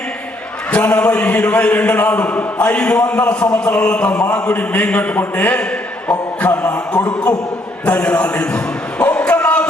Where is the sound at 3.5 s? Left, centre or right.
Centre.